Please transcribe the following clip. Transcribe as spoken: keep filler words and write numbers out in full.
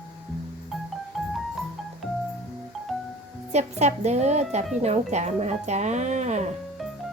แซ่บๆเด้อจ้าพี่น้องจ๋ามาจ้า